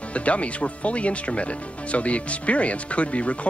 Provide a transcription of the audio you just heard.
The dummies were fully instrumented, so the experience could be recorded.